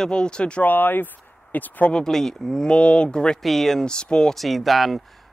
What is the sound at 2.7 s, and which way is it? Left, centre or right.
Speech, centre.